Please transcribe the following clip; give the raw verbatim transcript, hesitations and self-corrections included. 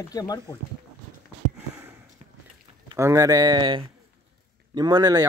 ಅಡಿಕೆ ಮಾಡಿ ಕೊಡ್ತೀವಿ. ಹಂಗಾರೆ ನಿಮ್ಮನೆಲ್ಲ.